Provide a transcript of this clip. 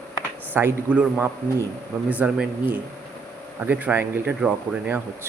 সাইডগুলোর মাপ নিয়ে বা মেজারমেন্ট নিয়ে আগে ট্রায়াঙ্গেলটা ড্র করে নেওয়া হচ্ছে।